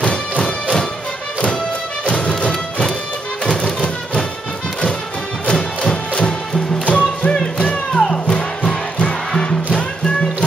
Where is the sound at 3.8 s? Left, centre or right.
Left.